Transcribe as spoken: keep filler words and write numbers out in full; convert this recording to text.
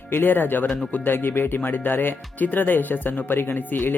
ಇಳೆಯರಾಜ ಅವರನ್ನು ಖುದ್ದಾಗಿ ಭೇಟಿ ಮಾಡಿದ್ದಾರೆ. ಚಿತ್ರದ ಯಶಸ್ಸನ್ನು ಪರಿಗಣಿಸಿ.